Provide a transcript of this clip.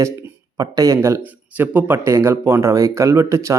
பட்டயங்கள், செப்பு பட்டயங்கள் போன்றவை கல்வெட்டு.